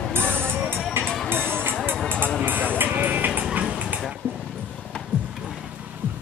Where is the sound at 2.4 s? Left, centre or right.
Right.